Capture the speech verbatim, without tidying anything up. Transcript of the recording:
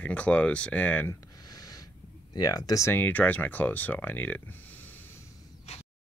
Clothes, and yeah, this thing dries my clothes, so I need it.